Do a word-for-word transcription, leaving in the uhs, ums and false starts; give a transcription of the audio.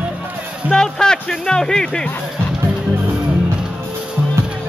No touching, no hitting.